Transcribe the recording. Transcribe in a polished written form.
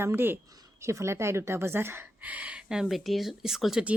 যাম দেই। সেইফালে তাই 2টা বজাত বেটীৰ স্কুল ছুটি।